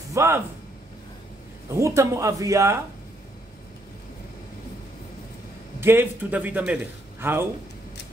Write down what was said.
ו', רות המואבייה gave to דוד המלך. How?